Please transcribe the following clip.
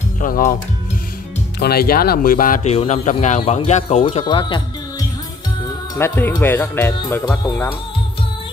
Rất là ngon. Con này giá là 13.500.000, vẫn giá cũ cho các bác nha. Máy tuyển về rất đẹp, mời các bác cùng ngắm.